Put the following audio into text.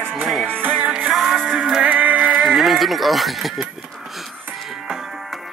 No. Miming doon nag-away.